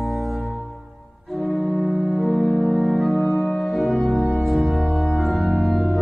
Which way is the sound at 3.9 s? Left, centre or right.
Centre.